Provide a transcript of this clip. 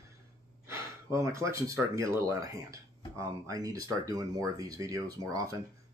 Well, my collection's starting to get a little out of hand. I need to start doing more of these videos more often.